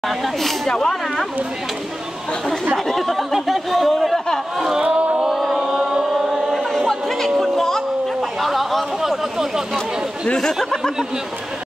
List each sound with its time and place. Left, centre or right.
0.7 s speech: centre
2.9 s speech: centre
3.3 s a sound: centre
4.8 s music: right
5.2 s music: centre
6.5 s a sound: centre
7.2 s music: centre
8.4 s a sound: centre
10.2 s speech: centre